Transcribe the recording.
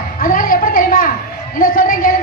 அதனால எப்படி தெரியுமா என்ன சொல்றேன் கேளுங்க.